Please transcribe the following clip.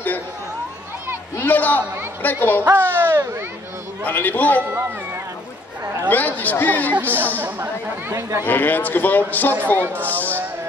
Lola Brekelmans. Annelie Bron. Mandy Spierings. Renske van Zandvoort.